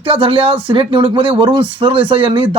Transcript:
त्या झालेल्या सिनेट निवडणुकीमध्ये वरुण सरदेसाई यांनी.